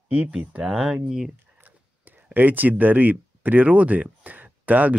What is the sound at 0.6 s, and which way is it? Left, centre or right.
Speech, centre.